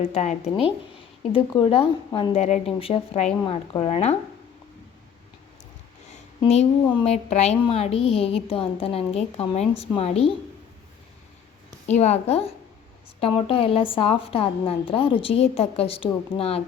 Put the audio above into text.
ಇದ್ದೀನಿ. ಇದು ಕೂಡ ಒಂದೆರಡು ನಿಮಿಷ ಫ್ರೈ ಮಾಡ್ಕೊಳ್ಳೋಣ. ನೀವು ಒಮ್ಮೆ ಟ್ರೈ ಮಾಡಿ ಹೇಗಿತ್ತು ಅಂತ ನನಗೆ ಕಮೆಂಟ್ಸ್ ಮಾಡಿ. ಇವಾಗ ಟೊಮೊಟೊ ಎಲ್ಲ ಸಾಫ್ಟ್ ಆದ ನಂತರ ರುಚಿಗೆ ತಕ್ಕಷ್ಟು ಉಪ್ಪನ್ನ.